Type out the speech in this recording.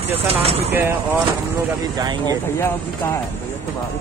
Station आ चुके हैं और हम लोग अभी जाएंगे। भैया अभी कहाँ है? भैया तो बाहर।